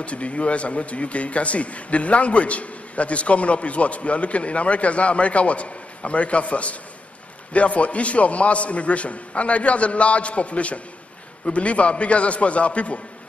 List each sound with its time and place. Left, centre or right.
0.0 s speech: left